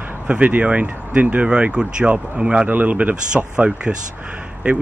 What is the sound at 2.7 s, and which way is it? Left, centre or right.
Speech, right.